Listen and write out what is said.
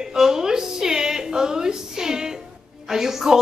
Oh shit, oh shit. Are you cold?